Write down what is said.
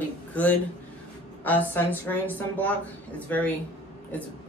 Good sunscreen sunblock. It's